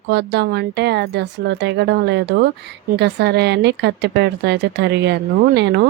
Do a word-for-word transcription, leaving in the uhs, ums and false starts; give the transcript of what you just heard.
కొద్దామంటే అది అసలు తెగడం లేదు. ఇంకా సరే అని కత్తిపీటతో అయితే తరిగాను నేను.